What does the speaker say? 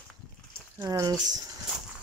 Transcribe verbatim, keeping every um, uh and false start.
And